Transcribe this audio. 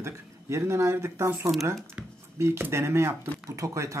Yerinden ayırdıktan sonra bir iki deneme yaptım. Bu tokayı.